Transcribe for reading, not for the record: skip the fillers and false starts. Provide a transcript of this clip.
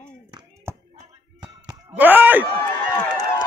Ay!